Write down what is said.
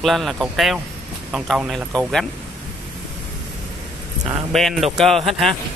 Lên là cầu treo, còn cầu này là cầu gánh. Đó, ben đồ cơ hết ha.